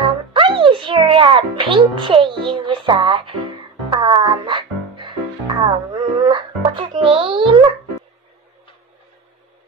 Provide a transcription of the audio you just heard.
I use your paint to use, what's his name?